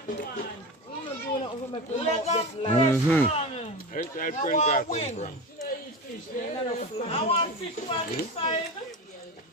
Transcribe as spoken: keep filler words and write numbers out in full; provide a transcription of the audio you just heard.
Mm-hmm. Where side Prince come from? I want fish on this side.